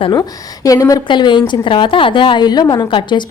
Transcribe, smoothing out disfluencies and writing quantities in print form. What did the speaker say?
ఎండుమిరపకాయలు వేయించిన తర్వాత అదే ఆయిల్లో మనం కట్ చేసి